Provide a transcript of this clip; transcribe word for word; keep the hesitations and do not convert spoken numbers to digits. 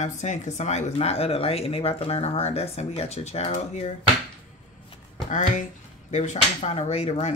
Times ten, because somebody was not of the light and they about to learn a hard lesson. We got your child here. All right. They were trying to find a way to run.